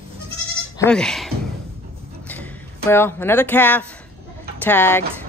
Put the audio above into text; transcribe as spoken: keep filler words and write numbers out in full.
Okay. Well, another calf tagged.